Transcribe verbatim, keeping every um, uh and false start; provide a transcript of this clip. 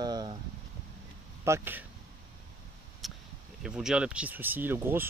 Pack et vous dire les petits soucis, le gros.